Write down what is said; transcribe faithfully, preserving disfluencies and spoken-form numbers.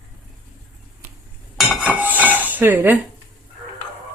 Şöyle.